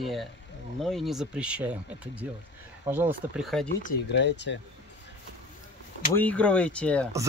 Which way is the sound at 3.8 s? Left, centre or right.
Left.